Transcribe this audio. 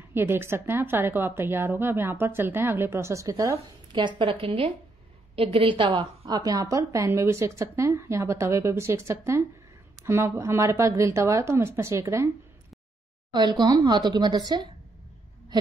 ये देख सकते हैं आप, सारे कबाब तैयार हो गए। अब यहाँ पर चलते हैं अगले प्रोसेस की तरफ। गैस पर रखेंगे एक ग्रिल तवा। आप यहाँ पर पैन में भी सेक सकते हैं, यहाँ पर तवे पे भी सेक सकते हैं। हमारे पास ग्रिल तवा है तो हम इसमें सेक रहे हैं। ऑयल को हम हाथों की मदद से।